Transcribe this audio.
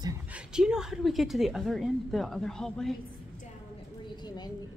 Do you know how do we get to the other end, the other hallway? It's down where you came in.